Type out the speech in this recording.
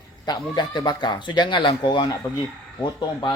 Tak mudah terbakar. So janganlah korang nak pergi potong.